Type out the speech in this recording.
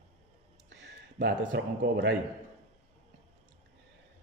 បាទទៅស្រុកអង្គរបូរី។